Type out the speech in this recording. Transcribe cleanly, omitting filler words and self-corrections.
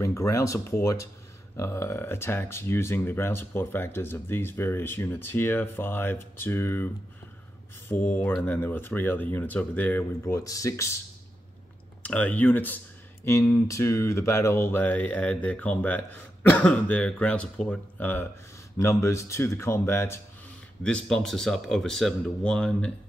Bring ground support attacks using the ground support factors of these various units here, 5, 2, 4, and then there were 3 other units over there. We brought 6 units into the battle. They add their combat, their ground support numbers to the combat. This bumps us up over 7 to 1.